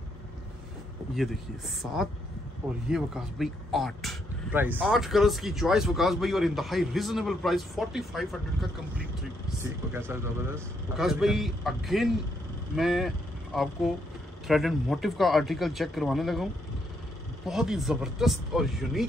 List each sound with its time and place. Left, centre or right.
1.1 s speech: centre
17.5 s speech: centre